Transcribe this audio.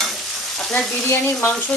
আপনার বিরিয়ানির মাংস।